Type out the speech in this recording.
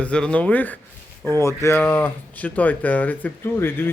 Зернових. От, я читайте рецептури і дивіться.